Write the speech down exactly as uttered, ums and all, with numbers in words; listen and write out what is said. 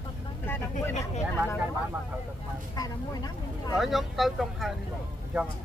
ខែដប់មួយណា ថ្ងៃបានថ្ងៃបានបានត្រូវទៅខ្មែរ ខែដប់មួយណាមាន ហើយខ្ញុំទៅចុងខែនេះបងអញ្ចឹង។